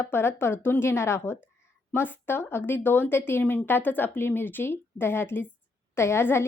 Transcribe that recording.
परत परतून घेणार आहोत. मस्त अगदी 2 ते 3 मिनिटातच आपली मिरची दह्यातली तयार झाली.